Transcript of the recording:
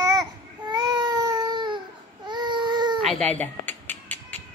Айда, айда.